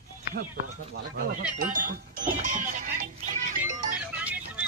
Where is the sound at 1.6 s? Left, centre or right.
Right.